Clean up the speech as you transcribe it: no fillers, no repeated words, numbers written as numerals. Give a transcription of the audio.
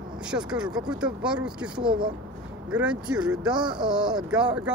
Сейчас скажу, какое-то по-русски слово гарантирует, да,